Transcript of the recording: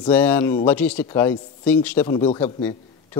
Then logistic, I think Stefan will help me to